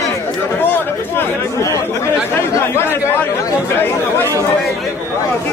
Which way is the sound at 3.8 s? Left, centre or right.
Left.